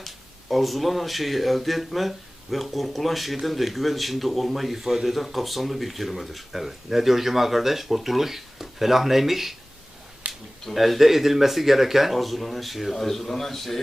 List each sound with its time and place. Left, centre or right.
0.5 s speech: centre
10.3 s a sound: right
10.8 s speech: centre